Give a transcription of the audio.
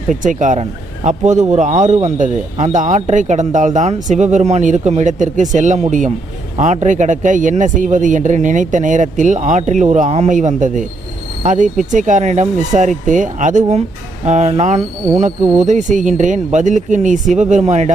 பிச்சைக்காரன். அப்போது ஒரு ஆறு வந்தது. அந்த ஆற்றை கடந்தால்தான் சிவபெருமான் இருக்கும் இடத்திற்கு செல்ல முடியும். ஆற்றை கடக்க என்ன செய்வது என்று நினைத்த நேரத்தில் ஆற்றில் ஒரு ஆமை வந்தது. அது பிச்சைக்காரனிடம் விசாரித்து, அதுவும் நான் உனக்கு உதவி செய்கின்றேன், பதிலுக்கு நீ சிவபெருமானிடம்.